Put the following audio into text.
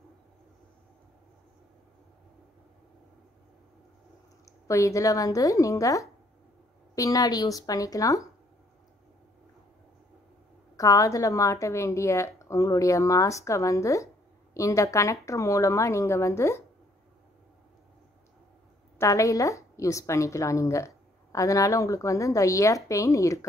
இப்போ இதில் வந்து நீங்கள் பின்னாடி யூஸ் பண்ணிக்கலாம். காதில் மாட்ட வேண்டிய உங்களுடைய மாஸ்கை வந்து இந்த கனெக்டர் மூலமாக நீங்கள் வந்து தலையில் யூஸ் பண்ணிக்கலாம் நீங்கள். அதனால் உங்களுக்கு வந்து இந்த இயர் பெயின் இருக்காது.